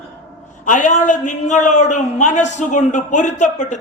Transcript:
അയാള് നിങ്ങളോട് മനസ്സുകൊണ്ട് പൊരുത്തപ്പെട്ട്.